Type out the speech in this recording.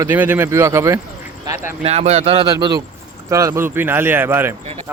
ધીમે ધીમે પીવા ખપે ને આ બધા તરત બધું પીને હાલી આવે બારે.